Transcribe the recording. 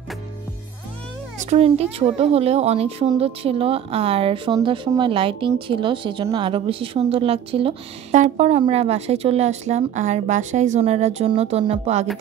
রেস্টুরেন্টটি ছোট হলেও অনেক সুন্দর ছিল, আর সন্ধ্যার সময় লাইটিং ছিল, সেজন্য আরও বেশি সুন্দর লাগছিল। তারপর আমরা বাসায় চলে আসলাম। আর বাসায় জোনারার জন্য তন্নাপু আগে